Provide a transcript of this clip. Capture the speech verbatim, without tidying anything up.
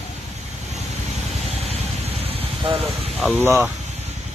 আল্লাহ।